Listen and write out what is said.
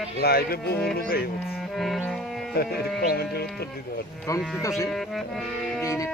লাইভে বহু লোক কমেন্টের উত্তর দিতে পারছে। কমেন্ট দিতেছে।